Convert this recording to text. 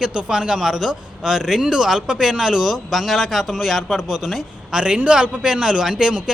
తుఫాన్గా మారదు. రెండు అల్పపీడనాలు బంగాళాఖాతంలో ఏర్పడబోతున్నాయి. ఆ రెండు అల్పపీడనాలు అంటే ముఖ్యంగా